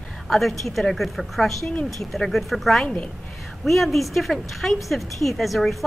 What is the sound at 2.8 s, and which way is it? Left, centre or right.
Speech, left.